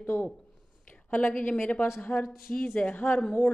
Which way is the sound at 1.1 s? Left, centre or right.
Left.